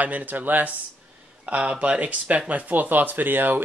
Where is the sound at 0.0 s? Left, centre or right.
Right.